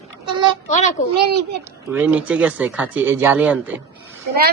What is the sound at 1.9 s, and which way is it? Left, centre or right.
Speech, centre.